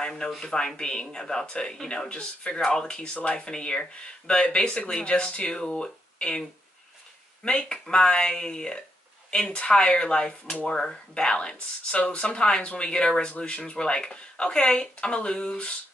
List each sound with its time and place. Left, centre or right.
0.0 s speech: centre
7.4 s speech: centre